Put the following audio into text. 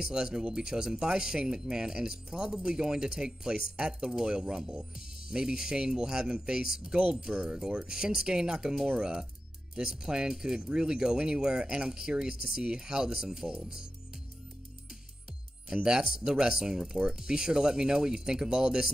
Lesnar will be chosen by Shane McMahon and is probably going to take place at the Royal Rumble. Maybe Shane will have him face Goldberg or Shinsuke Nakamura. This plan could really go anywhere, and I'm curious to see how this unfolds. And that's the Wrestling Report. Be sure to let me know what you think of all this.